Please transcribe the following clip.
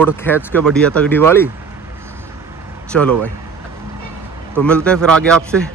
खींच के बढ़िया तगड़ी वाली। चलो भाई तो मिलते हैं फिर आगे आपसे।